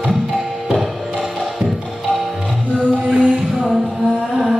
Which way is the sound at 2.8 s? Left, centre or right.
Right.